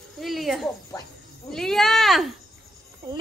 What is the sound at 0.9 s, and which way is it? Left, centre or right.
Speech, centre.